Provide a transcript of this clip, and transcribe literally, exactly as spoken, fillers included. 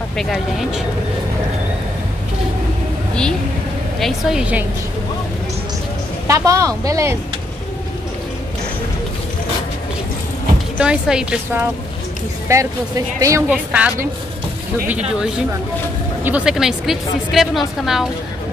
Pra pegar a gente. E é isso aí, gente. Tá bom, beleza. Então é isso aí, pessoal. Espero que vocês tenham gostado do vídeo de hoje. E você que não é inscrito, se inscreva no nosso canal.